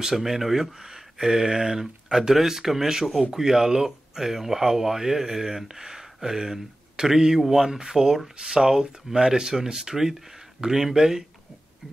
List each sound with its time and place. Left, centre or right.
0.1 s speech: centre